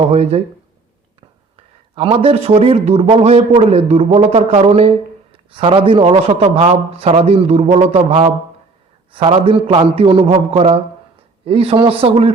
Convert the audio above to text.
হয়ে যায়। আমাদের শরীর দুর্বল হয়ে পড়লে দুর্বলতার কারণে সারাদিন অলসতা ভাব, সারাদিন দুর্বলতা ভাব, সারাদিন ক্লান্তি অনুভব করা, এই সমস্যাগুলির।